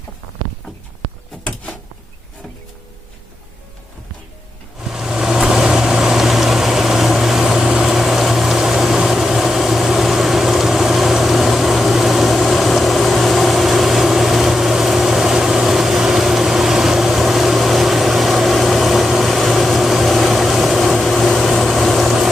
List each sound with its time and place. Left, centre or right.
4.8 s vehicle: centre